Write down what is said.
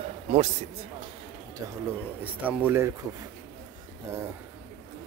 মসজিদ। এটা হলো ইস্তাম্বুলের খুব।